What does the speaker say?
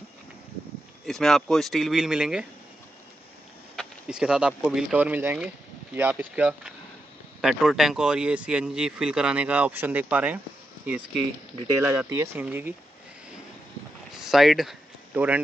इसमें आपको steel wheel मिलेंगे, इसके साथ आपको व्हील कवर मिल जाएंगे। ये आप इसका पेट्रोल टैंक और ये CNG fill कराने का ऑप्शन देख पा रहे हैं। ये इसकी डिटेल आ जाती है CNG की। Side door handle.